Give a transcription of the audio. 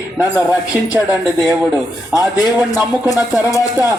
నన్ను రక్షించాడండి దేవుడు. ఆ దేవుడిని నమ్ముకున్న తర్వాత.